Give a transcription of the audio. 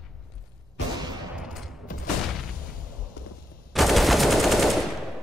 (no speech)